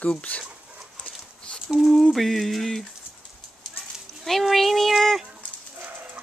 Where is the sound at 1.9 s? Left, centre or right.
Centre.